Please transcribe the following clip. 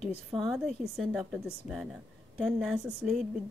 To his father he sent after this manner: 10 asses laden with